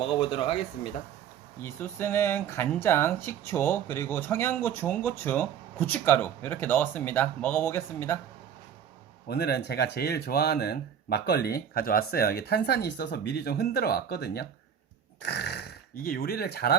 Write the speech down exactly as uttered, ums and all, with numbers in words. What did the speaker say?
먹어보도록 하겠습니다. 이 소스는 간장, 식초, 그리고 청양고추, 홍고추, 고춧가루 이렇게 넣었습니다. 먹어보겠습니다. 오늘은 제가 제일 좋아하는 막걸리 가져왔어요. 이게 탄산이 있어서 미리 좀 흔들어 왔거든요. 이게 요리를 잘하고